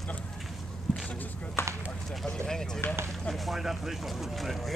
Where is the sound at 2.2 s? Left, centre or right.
Centre.